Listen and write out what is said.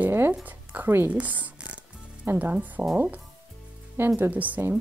It, crease and unfold, and do the same.